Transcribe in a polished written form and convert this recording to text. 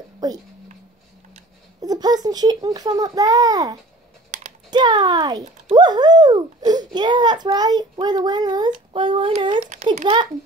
Wait. There's a person shooting from up there. Die! Woohoo! Yeah, that's right. We're the winners. We're the winners. Take that,